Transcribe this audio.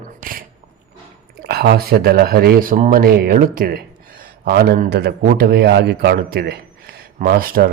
ಹಾಸ್ಯದ ಲಹರಿ ಸುಮ್ಮನೆ ಏಳುತ್ತಿದೆ. ಆನಂದದ ಕೂಟವೇ ಆಗಿ ಕಾಣುತ್ತಿದೆ. ಮಾಸ್ಟರ್.